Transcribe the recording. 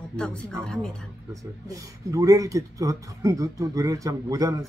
없다고 생각을 합니다. 그래서 네. 노래를 이렇게 저는 또 노래를 참 못하는.